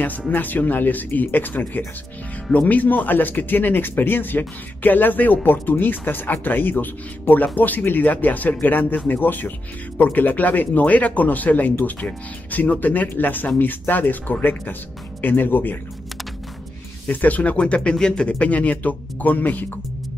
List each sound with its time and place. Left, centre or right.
0.3 s speech: left
17.1 s speech: left